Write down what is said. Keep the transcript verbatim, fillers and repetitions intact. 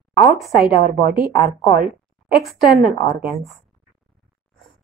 outside our body are called external organs.